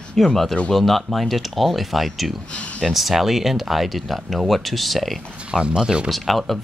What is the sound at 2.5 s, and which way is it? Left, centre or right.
Speech, left.